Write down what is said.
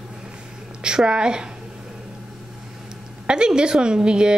Try. I think this one would be good.